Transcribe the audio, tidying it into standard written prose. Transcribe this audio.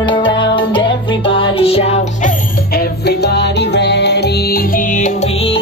Around, everybody shout. Everybody ready, here we